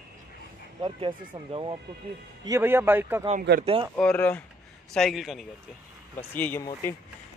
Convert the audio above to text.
यार कैसे समझाऊँ आपको कि ये भैया बाइक का काम करते हैं और साइकिल का नहीं करते, बस ये मोटिव।